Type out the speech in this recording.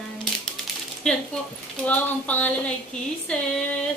Yan po. Wow, ang pangalan ay Kisses.